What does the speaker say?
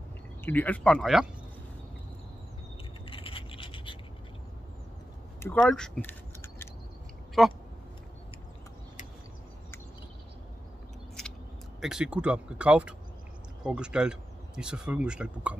Sind die essbaren Eier. Die geilsten. So. Exekutor gekauft, vorgestellt, nicht zur Verfügung gestellt bekommen.